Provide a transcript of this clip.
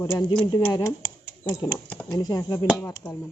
ഒരു 5 മിനിറ്റ് നേരം വയ്ക്കണം. അതിന് ശേഷം പിന്നെ വറുത്താൽ മതി.